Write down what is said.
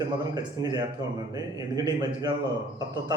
మాత్రం ఖచ్చితంగా జాగ్రత్తగా ఉండండి. ఎందుకంటే ఈ మధ్యకాలంలో కొత్త.